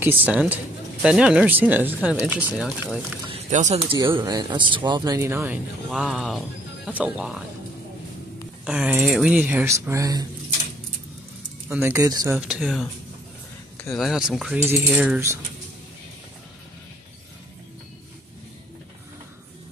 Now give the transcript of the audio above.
Scent. But no, I've never seen it. It's kind of interesting, actually. They also have the deodorant. That's $12.99. Wow. That's a lot. Alright, we need hairspray. And the good stuff, too. Because I got some crazy hairs.